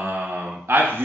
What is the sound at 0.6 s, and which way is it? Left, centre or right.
Speech, right.